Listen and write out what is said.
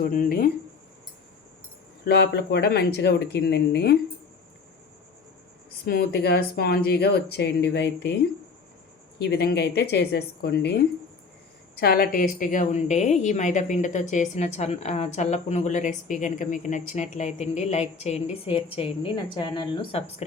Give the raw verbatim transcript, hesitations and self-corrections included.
చూడండి, లోపల కూడా మంచిగా ఉడికిందండి. స్మూత్గా స్పాంజీగా వచ్చేయండి ఇవైతే. ఈ విధంగా అయితే చేసేసుకోండి. చాలా టేస్టీగా ఉండే ఈ మైదా పిండితో చేసిన చల్ల పునుగుల రెసిపీ కనుక మీకు నచ్చినట్లయితే అండి లైక్ చేయండి, షేర్ చేయండి, నా ఛానల్ను సబ్స్క్రైబ్.